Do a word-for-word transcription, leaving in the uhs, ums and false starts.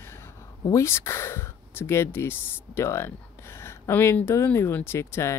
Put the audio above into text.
Whisk to get this done. I mean, it doesn't even take time.